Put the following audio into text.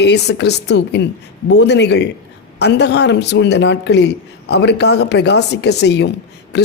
இயேசு கிறிஸ்துவின் போதனைகள் அந்தகாரம் சூழ்ந்த நாட்களில் அவருக்காக பிரகாசிக்க செய்யும்.